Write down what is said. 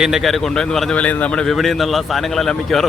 ഇന്ത്യക്കാർ കൊണ്ടുപോയെന്ന് പറഞ്ഞ പോലെ നമ്മുടെ വിപണിയിൽ നിന്നുള്ള സാധനങ്ങളെല്ലാം മിക്കവാറും.